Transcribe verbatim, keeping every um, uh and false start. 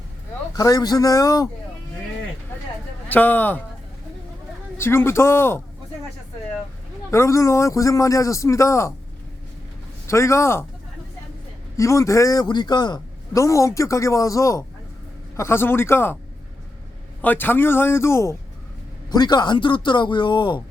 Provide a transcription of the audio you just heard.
갈아입으셨나요? 네. 자, 지금부터 고생하셨어요. 여러분들 너무 고생 많이 하셨습니다. 저희가 이번 대회에 보니까 너무 엄격하게 봐서 아, 가서 보니까 아, 장려상에도 보니까 안 들었더라고요.